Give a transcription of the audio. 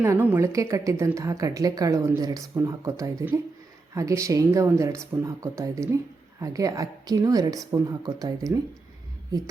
ನಾನು ಮೊಳಕೆ ಕಟ್ಟಿದ್ದಂತಹ ಕಡಲೆಕಾಳು ಒಂದೆರಡು ಸ್ಪೂನ್ ಹಾಕ್ಕೋತಾ ಇದ್ದೀನಿ. ಹಾಗೆ ಶೇಂಗಾ ಒಂದೆರಡು ಸ್ಪೂನ್ ಹಾಕ್ಕೋತಾ ಇದ್ದೀನಿ. ಹಾಗೆ ಅಕ್ಕಿನೂ 2 ಸ್ಪೂನ್ ಹಾಕ್ಕೋತಾ ಇದ್ದೀನಿ. ಈ.